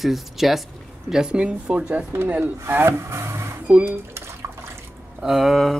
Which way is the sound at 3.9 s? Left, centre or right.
Right.